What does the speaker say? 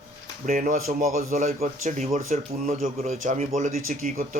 Brain wash ও মগজ ধোলাই করছে, ডিভোর্সের পূর্ণ যোগ রয়েছে। আমি বলে দিচ্ছি কী করতে।